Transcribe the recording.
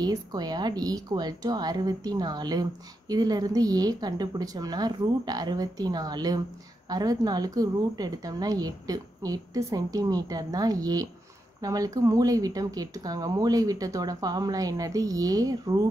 A squared equal to 64. இதிலிருந்து ஏ கண்டுபிடிச்சோம்னா root 64. 64க்கு root எடுத்தோம்னா 8. 8 centimetre தான் ஏ. நம்மளுக்கு மூலை விட்டம் கேட்டிருக்காங்க. மூலை விட்டத்தோட ஃபார்முலா என்னது? A root.